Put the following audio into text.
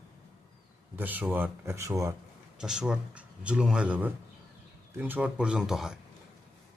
150 watt, 100 watt, 400 watt জুলুম হয়ে যাবে, 300 ওয়াট পর্যন্ত হয়।